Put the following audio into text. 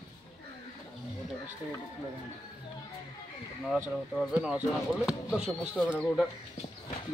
ওটা পাশ থেকে একটু খুলে দেখেন, নড়াচড়া হতে পারবে, নড়াচড়া করলে দর্শক বুঝতে পারবে না গরুটা।